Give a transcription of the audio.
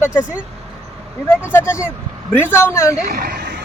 వచ్చేసి ఈ వెహికల్స్ వచ్చేసి బ్రీజా ఉన్నాయండి.